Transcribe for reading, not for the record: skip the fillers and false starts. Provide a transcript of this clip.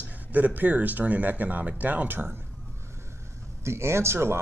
that appears during an economic downturn. The answer